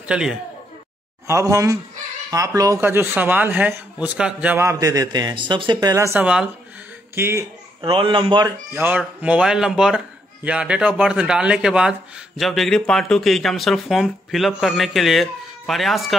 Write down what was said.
चलिए अब हम आप लोगों का जो सवाल है उसका जवाब दे देते हैं। सबसे पहला सवाल कि रोल नंबर और मोबाइल नंबर या date of birth डालने के बाद जब degree part 2 के examination form fill up करने के लिए प्रयास।